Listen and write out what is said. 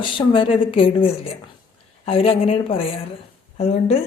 വർഷം വരെ ഇത് കേടുവരില്ല. അവരങ്ങനെയാണ് പറയാറ്. അതുകൊണ്ട്.